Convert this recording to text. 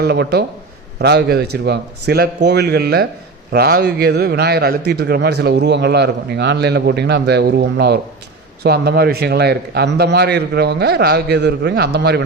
மட்டும் ராகு கேது வச்சுருப்பாங்க. சில கோவில்களில் ராகு கேதுவை விநாயகர் அழுத்திட்டு இருக்கிற மாதிரி சில உருவங்கள்லாம் இருக்கும். நீங்கள் ஆன்லைனில் போட்டிங்கன்னா அந்த உருவம்லாம் வரும். ஸோ அந்த மாதிரி விஷயங்கள்லாம் இருக்குது. அந்த மாதிரி இருக்கிறவங்க ராகு கேது இருக்கிறவங்க அந்த மாதிரி.